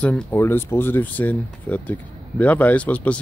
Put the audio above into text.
Alles positiv sehen, fertig. Wer weiß, was passiert.